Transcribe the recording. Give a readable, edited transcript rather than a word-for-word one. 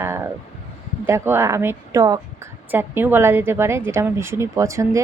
দেখো আমের টক চাটনিও বলা যেতে পারে, যেটা আমার ভীষণই পছন্দের।